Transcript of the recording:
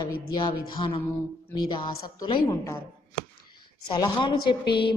విద్యా విధానము మీద ఆసక్తులై ఉంటారు. సలహాలు చెప్పి.